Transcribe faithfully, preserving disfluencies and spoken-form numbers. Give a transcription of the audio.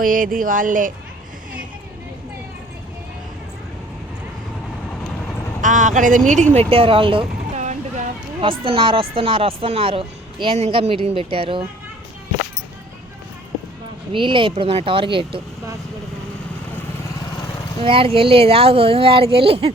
పోయేది వాళ్ళే. ఆ, అక్కడ ఏదో మీటింగ్ పెట్టారు వాళ్ళు. వస్తున్నారు, వస్తున్నారు, వస్తున్నారు. ఏంది ఇంకా మీటింగ్ పెట్టారు వీళ్ళే? ఇప్పుడు మన టార్గెట్. నువ్వు ఏడికి వెళ్ళేది? ఆగు, నువ్వు ఏడికి వెళ్ళి.